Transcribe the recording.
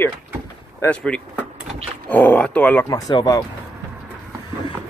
Here. That's pretty. Oh, I thought I locked myself out.